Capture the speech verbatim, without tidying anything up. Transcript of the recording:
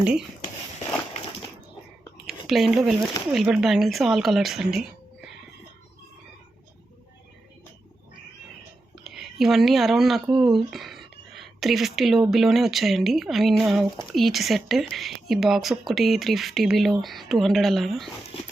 అండి. ప్లెయిన్లో velvet velvet bangles all colours అండి. ఇవన్నీ అరౌండ్ నాకు త్రీ ఫిఫ్టీలో బిలోనే వచ్చాయండి. I mean each set, ఈ బాక్స్ ఒక్కటి three fifty below, two hundred అలాగా.